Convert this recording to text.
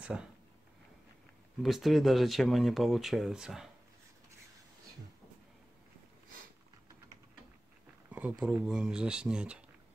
Быстрее даже, чем они получаются. Попробуем заснять.